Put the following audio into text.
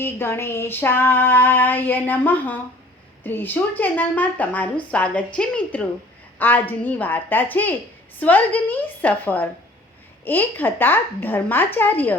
ગણેશાય નમઃ. ત્રિશૂળ ચેનલમાં તમારું સ્વાગત છે મિત્રો. આજની વાર્તા છે સ્વર્ગની સફર. એક હતા ધર્માચાર્ય.